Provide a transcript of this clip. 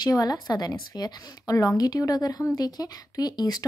वाला southern hemisphere. और longitude अगर हम देखें तो ये ईस्टर्न।